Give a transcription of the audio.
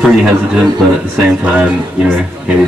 Pretty hesitant, but at the same time, you know, Katie.